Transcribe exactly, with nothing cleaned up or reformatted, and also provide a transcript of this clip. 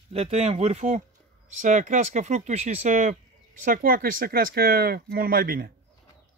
Le tăiem vârful să crească fructul și să, să coacă și să crească mult mai bine.